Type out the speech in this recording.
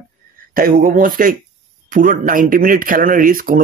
তাই হুগো বুমোসকে পুরো 90 minute খেলানোর risk কোনো।